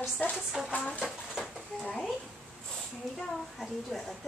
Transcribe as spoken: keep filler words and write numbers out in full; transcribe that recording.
Our stethoscope on. All right, here you go. How do you do it? Like this?